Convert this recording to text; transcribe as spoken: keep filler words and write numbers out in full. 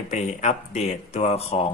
ไปอัปเดตตัวของ